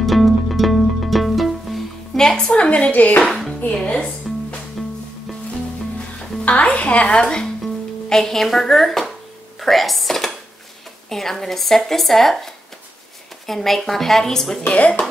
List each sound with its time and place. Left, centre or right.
0.0 s music: centre
2.1 s music: centre
2.5 s a woman's voice: centre
2.9 s speech: left
3.2 s music: centre
6.4 s a woman's voice: left
7.6 s speech: centre
14.7 s a woman's voice: left